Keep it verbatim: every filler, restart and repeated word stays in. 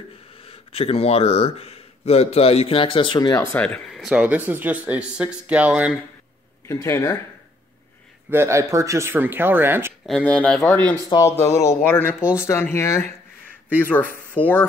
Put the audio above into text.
Chicken waterer that uh, you can access from the outside. So this is just a six gallon container that I purchased from Cal Ranch. And then I've already installed the little water nipples down here. These were four.